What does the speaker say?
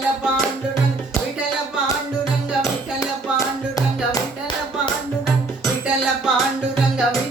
Panduranga Vitthala Panduranga Vitthala Panduranga Vitthala Panduranga Vitthala Panduranga.